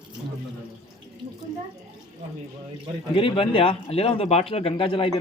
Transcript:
ಗಿರಿ ಬಂದ್ಯಾ? ಅಲ್ಲೆಲ್ಲ ಒಂದು ಬಾಟ್ಲ ಗಂಗಾಜಲ ಇದೆ.